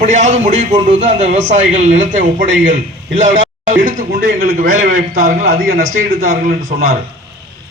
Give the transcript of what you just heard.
எப்படியாவது முடிவு கொண்டு வந்து அந்த விவசாயிகள் நிலத்தை ஒப்படையுங்கள், இல்லாவிட்டால் எடுத்துக்கொண்டு எங்களுக்கு வேலை வாய்ப்பு தாருங்கள், அதிக நஷ்ட ஈடு தாருங்கள் என்று சொன்னார்.